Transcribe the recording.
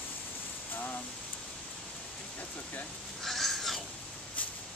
I think that's okay.